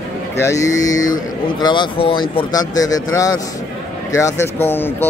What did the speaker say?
Que hay un trabajo importante detrás que haces con todo.